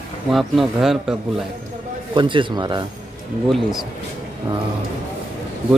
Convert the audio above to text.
वहाँ अपनो घर पे बुलाय के। कौन चीज से मारा? गोली से। हाँ।